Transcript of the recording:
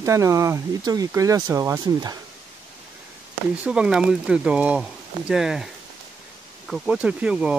일단은 이쪽이 끌려서 왔습니다. 이 수박나무들도 이제 그 꽃을 피우고.